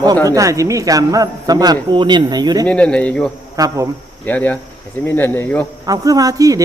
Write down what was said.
โค้งสุดท้ายที่มีการมาสัมภาษณ์ปูเน้นให้อยู่เด้ มีเน้นให้อีกอยู่ ครับผม เดี๋ยวเดี๋ยวสิมีเน้นให้อยู่ เอาคือว่าที่